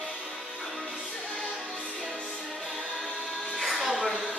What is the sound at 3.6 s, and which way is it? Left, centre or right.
Music, centre.